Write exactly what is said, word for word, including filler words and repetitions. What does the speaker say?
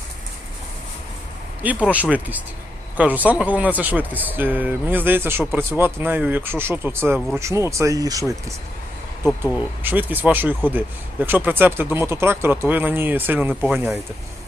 І про швидкість. Кажу, саме головне — це швидкість. Е, Мені здається, що працювати нею, якщо що, то це вручну, це її швидкість. Тобто швидкість вашої ходи. Якщо прицепити до мототрактора, то ви на ній сильно не поганяєте.